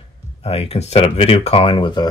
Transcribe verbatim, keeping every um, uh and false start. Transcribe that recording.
Uh, you can set up video calling with a